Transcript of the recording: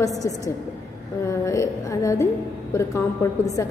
First step, அதாவது ஒரு compound புதுசாக.